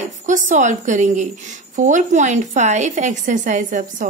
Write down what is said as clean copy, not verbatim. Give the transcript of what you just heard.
को सॉल्व करेंगे। 4.5 एक्सरसाइज अब।